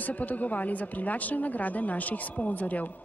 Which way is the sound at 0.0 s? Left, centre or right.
Left.